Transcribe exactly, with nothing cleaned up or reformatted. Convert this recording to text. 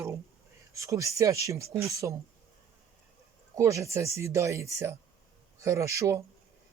З хрустящим вкусом. Кожиця з'їдається хорошо.